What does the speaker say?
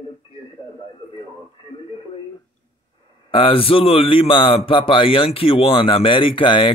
Zulu Lima Papa Yankee 1 America.